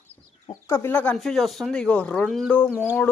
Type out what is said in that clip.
ఒక్క పిల్ల కన్ఫ్యూజ్ వస్తుంది. ఇగో 2 3.